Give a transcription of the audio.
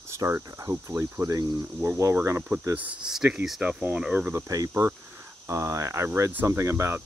Start hopefully putting, well, we're going to put this sticky stuff on over the paper. I read something about